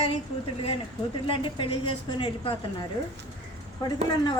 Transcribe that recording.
కానీ కూతుళ్ళు కానీ, కూతుళ్ళు అంటే పెళ్లి చేసుకొని వెళ్ళిపోతున్నారు. కొడుకులు ఉన్న.